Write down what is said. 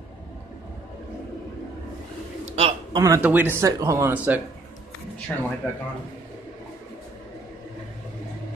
Oh, I'm gonna have to wait a sec. Hold on a sec. Turn the light back on.